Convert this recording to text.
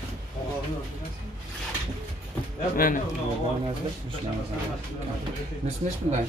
Mana. Nechi puldan?